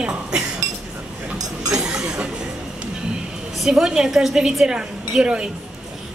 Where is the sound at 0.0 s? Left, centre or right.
Centre.